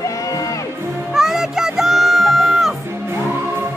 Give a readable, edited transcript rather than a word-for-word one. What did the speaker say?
Allez, cadence!